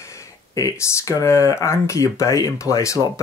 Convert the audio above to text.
It's going to anchor your bait in place a lot